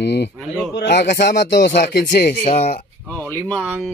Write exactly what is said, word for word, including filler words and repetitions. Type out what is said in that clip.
Ano? Ah, kasama to sa fifteen sa Oh, lima ang.